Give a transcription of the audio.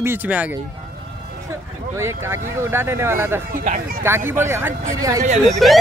बीच में आ गई। तो ये काकी को उड़ा देने वाला था। काकी बोले हट तेरी आई।